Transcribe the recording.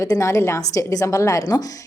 Last ഡിസംബറിലായിരുന്നു.